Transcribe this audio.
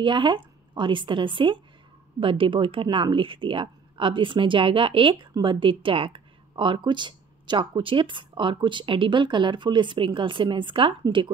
लिया है और इस तरह से बर्थडे बॉय का नाम लिख दिया। अब इसमें जाएगा एक बर्थडे टैग और कुछ चॉको चिप्स और कुछ edible colourful sprinkle से मैं इसका।